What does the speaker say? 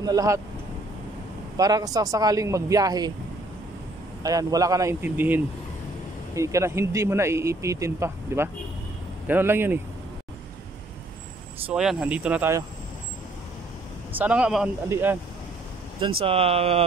Na lahat para sa sakaling magbiyahe, ayan, wala ka na intindihin. Hindi mo na iipitin pa, di ba? Ganun lang yun eh. So ayan, andito na tayo. Sana nga ayan, dyan sa.